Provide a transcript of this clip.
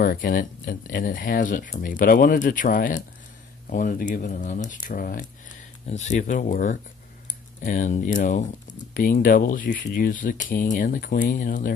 Work, and it hasn't for me. But I wanted to try it. I wanted to give it an honest try and see if it'll work. And, you know, being doubles, you should use the king and the queen. You know, they're